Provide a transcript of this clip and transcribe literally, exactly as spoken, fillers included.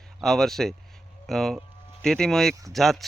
આ વર્ષે ટેટીમાં એક જાત.